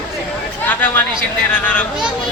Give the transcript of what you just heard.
Kadam आणि Shinde runner.